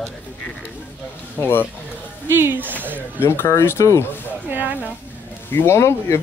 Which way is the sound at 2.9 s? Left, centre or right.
Left.